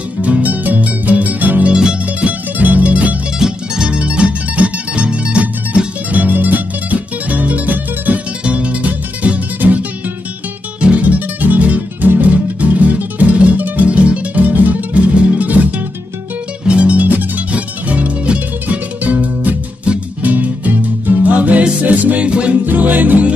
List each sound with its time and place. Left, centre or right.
0.2 s music: right
1.7 s music: centre
2.0 s music: right
3.3 s music: centre
3.9 s music: right
22.7 s music: right